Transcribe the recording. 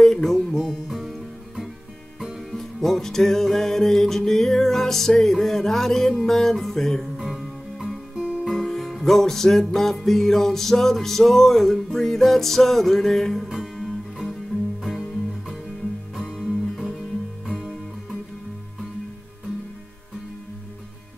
No more. Won't you tell that engineer I say that I didn't mind the fare? I'm gonna set my feet on southern soil and breathe that southern air.